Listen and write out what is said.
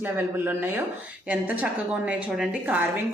Available ఉన్నాయో, ఎంత చక్కగా ఉన్నాయో చూడండి. కార్వింగ్.